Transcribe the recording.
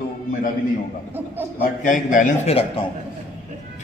तो मेरा भी नहीं होगा, बट क्या एक बैलेंस पे रखता हूँ।